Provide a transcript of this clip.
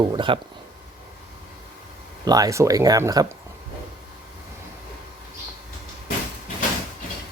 ดูนะครับ ลายสวยงามนะครับ